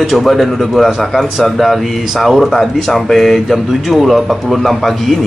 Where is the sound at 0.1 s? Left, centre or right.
Centre.